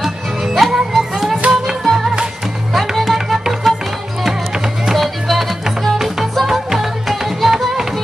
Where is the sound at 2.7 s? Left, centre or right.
Centre.